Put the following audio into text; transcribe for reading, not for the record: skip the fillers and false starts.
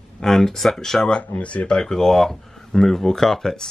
And separate shower, and we see a bag with all our removable carpets.